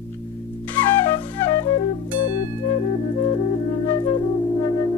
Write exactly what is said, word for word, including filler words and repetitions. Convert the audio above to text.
(no speech)